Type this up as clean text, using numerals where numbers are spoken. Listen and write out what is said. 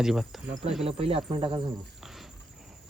अजिबात. लपडा केलं पहिले आतमध्ये टाकायला सांगू.